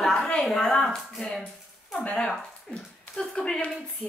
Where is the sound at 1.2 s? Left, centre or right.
Centre.